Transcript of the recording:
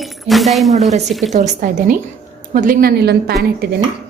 ಎಣ್ಗಾಯಿ ಮಾಡೋ ರೆಸಿಪಿ ತೋರಿಸ್ತಾ ಇದ್ದೀನಿ. ಮೊದಲಿಗೆ ನಾನು ಇಲ್ಲೊಂದು ಪ್ಯಾನ್ ಇಟ್ಟಿದ್ದೀನಿ.